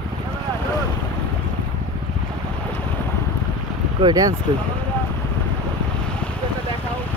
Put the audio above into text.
কই ড্যান্স কই?